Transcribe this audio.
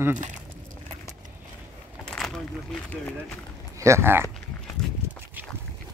Find you a here then. Yeah.